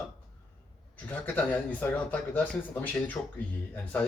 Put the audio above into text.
Çünkü hakikaten yani Instagram'da takip ederseniz adamın şeyi çok iyi. Yani sadece